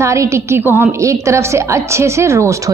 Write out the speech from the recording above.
सारी टिक्की को हम एक तरफ से अच्छे से रोस्ट हो।